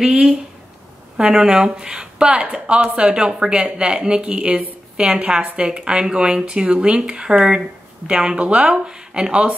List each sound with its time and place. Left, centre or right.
0.0 s speech: centre